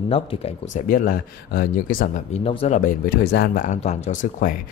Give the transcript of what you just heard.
Inox thì các anh cũng sẽ biết là những cái sản phẩm inox rất là bền với thời gian và an toàn cho sức khỏe.